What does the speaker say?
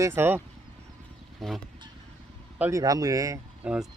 해서 빨리 나무에.